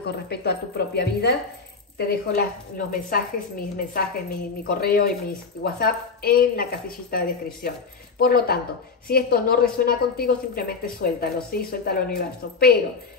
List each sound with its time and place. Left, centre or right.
0.0 s a woman's voice: left